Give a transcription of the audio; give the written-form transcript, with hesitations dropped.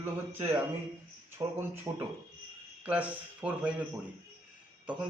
হচ্ছে আমি যখন ছোটো ক্লাস 4-5-এ পড়ি তখন।